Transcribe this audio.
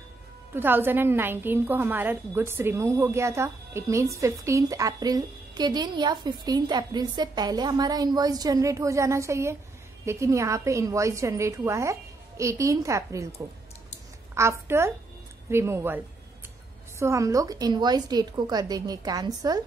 2019 को हमारा goods remove हो गया था। It means 15 अप्रैल के दिन या 15 अप्रैल से पहले हमारा इनवॉइस जनरेट हो जाना चाहिए, लेकिन यहाँ पे इनवॉइस जनरेट हुआ है 18 अप्रैल को आफ्टर रिमूवल। सो हम लोग इनवॉइस डेट को कर देंगे कैंसिल।